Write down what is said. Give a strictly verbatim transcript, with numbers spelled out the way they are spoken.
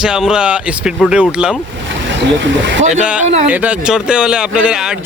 আমরা স্পিড বোটে উঠলাম। এটা এটা চড়তে হলে আপনাদের আট।